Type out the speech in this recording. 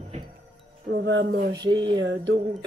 On va manger donc.